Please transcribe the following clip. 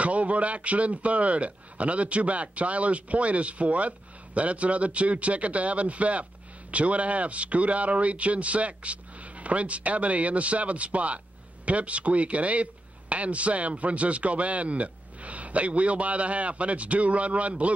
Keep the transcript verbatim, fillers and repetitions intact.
Covert Action in third. Another two back. Tyler's Point is fourth. Then it's another two, Ticket to Heaven fifth. Two and a half, Scoot Out of Reach in sixth. Prince Ebony in the seventh spot. Pipsqueak in eighth. And San Francisco Ben. They wheel by the half, and it's Do Run Run Blue.